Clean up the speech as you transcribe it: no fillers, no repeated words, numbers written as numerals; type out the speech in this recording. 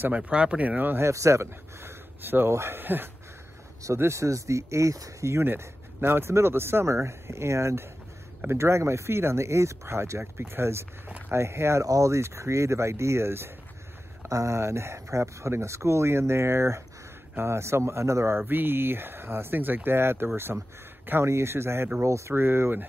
On my property, and I only have 7. So this is the 8th unit. Now it's the middle of the summer, and I've been dragging my feet on the 8th project because I had all these creative ideas on perhaps putting a skoolie in there, another RV, things like that. There were some county issues I had to roll through and